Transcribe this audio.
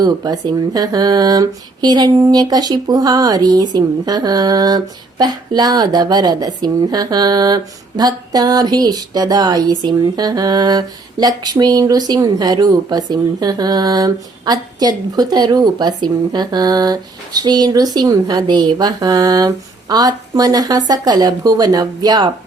रूपसिंहः हिरण्यकशिपुहारी सिंहः प्रह्लादवरदसिंहः भक्ताभीष्टदायि सिंहः लक्ष्मीनृसिंहरूपसिंहः अत्यद्भुतरूपसिंहः श्रीनृसिंहदेवः आत्मनः सकलभुवनव्याप्।